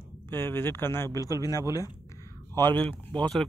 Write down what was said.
पे विज़िट करना बिल्कुल भी ना भूलें। और भी बहुत सारे।